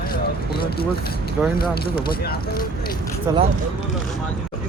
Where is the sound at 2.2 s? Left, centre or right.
Left.